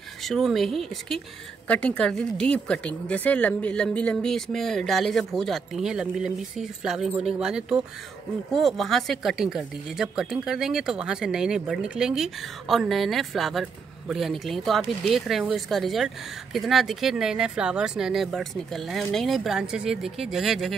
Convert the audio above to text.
शुरू में ही इसकी कटिंग कर दी, डीप कटिंग। जैसे लंबी लंबी लंबी इसमें डालें जब हो जाती हैं, लंबी लंबी सी फ्लावरिंग होने के बाद तो उनको वहाँ से कटिंग कर दीजिए। जब कटिंग कर देंगे तो वहाँ से नई नई बड निकलेंगी और नए नए फ्लावर बढ़िया निकलेंगे। तो आप ये देख रहे होंगे इसका रिजल्ट कितना, देखिए नए नए फ्लावर्स, नए नए बर्ड्स निकल रहे हैं, नई नई ब्रांचेस ये देखिए जगह जगह।